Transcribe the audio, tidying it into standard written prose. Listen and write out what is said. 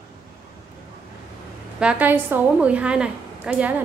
Và cây số 12 này có giá là